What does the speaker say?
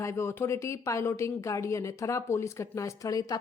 Highway authority, piloting ગાડી અને Thara police ઘટના સ્થળે.